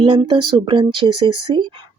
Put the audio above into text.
ఇల్లంతా శుభ్రం చేసేసి.